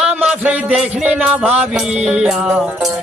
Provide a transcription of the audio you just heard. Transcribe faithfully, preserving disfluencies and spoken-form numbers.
মাসে দেখলি না ভাবিয়া।